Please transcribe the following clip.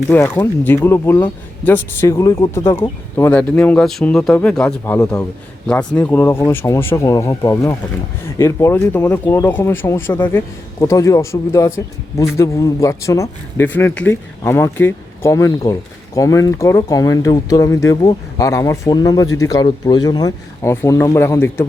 কিন্তু এখন যেগুলো বললাম জাস্ট সেগুলোই করতে থাকো, তোমার অ্যাডেনিয়াম গাছ সুন্দর থাকবে, গাছ ভালো থাকবে, গাছ নিয়ে কোনো রকমের সমস্যা, কোনো রকম প্রবলেম হবে না। এরপরও যদি তোমাদের কোনো রকমের সমস্যা থাকে, কোথাও যদি অসুবিধা আছে, বুঝতে পারছো না, ডেফিনেটলি আমাকে কমেন্ট করো, কমেন্টের উত্তর আমি দেবো। আর আমার ফোন নাম্বার যদি কারোর প্রয়োজন হয়, আমার ফোন নাম্বার এখন দেখতে।